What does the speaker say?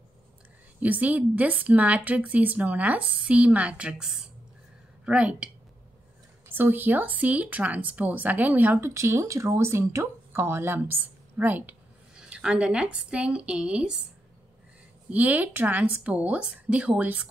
You see, this matrix is known as C matrix, right? So here C transpose. Again, we have to change rows into columns, right? And the next thing is A transpose the whole square.